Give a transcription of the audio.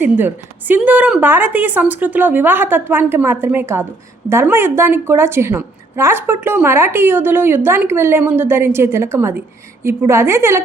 సింధూరం భారతీయ సంస్కృతిలో వివాహతత్వానికి మాత్రమే కాదు, ధర్మ యుద్ధానికి కూడా చిహ్నం. రాజ్పుట్లు, మరాఠీ యోధులు యుద్ధానికి వెళ్లే ముందు ధరించే తిలకం అది. ఇప్పుడు అదే తిలకం.